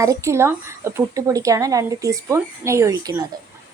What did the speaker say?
1/2 kilo പുട്ടുപൊടിക്കാണ് 2 teaspoon നെയ്യ് ഒഴിക്കുന്നത്.